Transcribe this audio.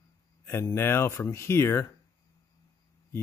And now from here,